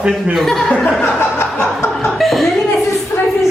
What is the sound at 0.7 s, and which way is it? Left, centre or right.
Speech, centre.